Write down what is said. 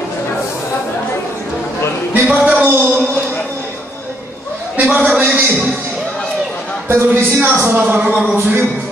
Din partea lui Edi, pentru Cristina, Sara, mulțumim.